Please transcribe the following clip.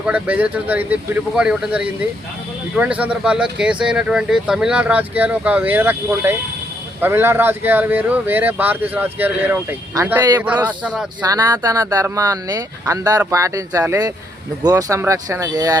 కూడా బెదిరించడం జరిగింది, పిలుపు కూడా ఇవ్వడం జరిగింది. ఇటువంటి సందర్భాల్లో కేసు అయినటువంటి తమిళనాడు రాజకీయాలు ఒక వేరే రకంగా ఉంటాయి. తమిళనాడు రాజకీయాలు వేరు, వేరే భారతదేశ రాజకీయాలు వేరే ఉంటాయి. అంటే ఇప్పుడు సనాతన ధర్మాన్ని అందరు పాటించాలి, గో సంరక్షణ చేయాలి.